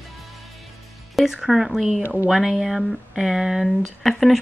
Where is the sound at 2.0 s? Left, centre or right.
Right.